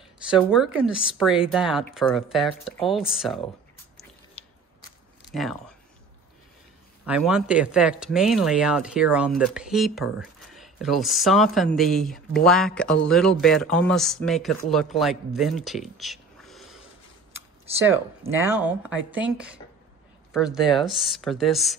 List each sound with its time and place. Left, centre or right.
0.3 s speech: centre
4.4 s biting: centre
5.3 s speech: centre
7.1 s speech: centre